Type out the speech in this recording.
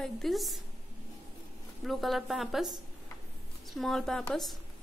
Like this blue color papers, small papers.